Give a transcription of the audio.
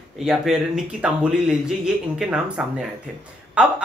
या फिर निक्की तांबोली ले लीजिए, ये इनके नाम सामने आए थे। अब